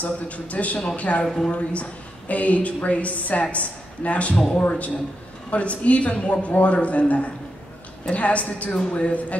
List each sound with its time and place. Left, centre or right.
0.0 s a woman's voice: left
1.2 s a woman's voice: centre
1.5 s a woman's voice: left
8.7 s speech: left
9.0 s a woman's voice: left